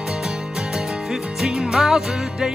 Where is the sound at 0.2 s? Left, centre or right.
Centre.